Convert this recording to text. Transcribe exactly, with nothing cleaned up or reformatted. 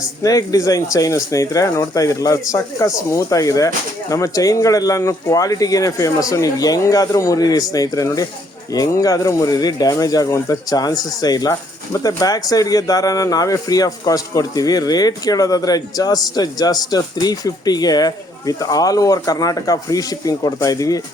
Snake design chain ಸ್ನೇಹಿತರೆ, ನೋಡ್ತಾ ಇದ್ರಲ್ಲ, ಸಖತ್ ಸ್ಮೂತ್ ಆಗಿದೆ. ನಮ್ಮ ಚೈನ್ಗಳೆಲ್ಲಾನು ಕ್ವಾಲಿಟಿಗೇನೆ ಫೇಮಸ್ಸು. ನೀವು ಹೆಂಗಾದ್ರೂ ಮುರೀರಿ ಸ್ನೇಹಿತರೆ, ನೋಡಿ, ಹೆಂಗಾದ್ರೂ ಮುರೀರಿ, ಡ್ಯಾಮೇಜ್ ಆಗುವಂಥ ಚಾನ್ಸಸ್ಸೇ ಇಲ್ಲ. ಮತ್ತು ಬ್ಯಾಕ್ ಸೈಡ್ಗೆ ದಾರಾನ ನಾವೇ free of cost ಕೊಡ್ತೀವಿ. Rate ಕೇಳೋದಾದರೆ just just three ಫಿಫ್ಟಿಗೆ with all over Karnataka free shipping ಕೊಡ್ತಾ ಇದ್ದೀವಿ.